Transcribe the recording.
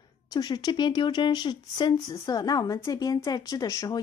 就是这边丢针是深紫色，那我们这边在织的时候。